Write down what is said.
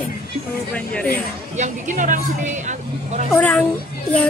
Oh, Banjar ya. Yang bikin orang sini, orang yang.